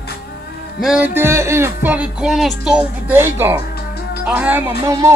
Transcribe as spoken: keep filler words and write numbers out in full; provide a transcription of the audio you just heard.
Man, they're in the fucking corner store bodega. I have my memo.